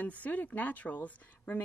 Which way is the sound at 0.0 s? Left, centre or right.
Left.